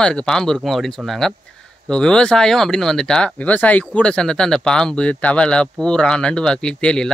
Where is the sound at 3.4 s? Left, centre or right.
Left.